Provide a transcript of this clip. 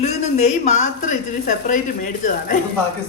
ലുലുവിന്ന് നെയ്യ് മാത്രം ഇച്ചിരി സെപ്പറേറ്റ് മേടിച്ചതാണ്. ബാക്കി.